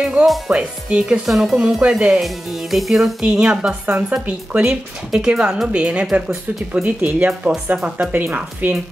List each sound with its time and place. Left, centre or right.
0.0 s speech: centre
1.2 s speech: centre
2.2 s music: centre
3.3 s a woman's voice: centre; by 8.8 s right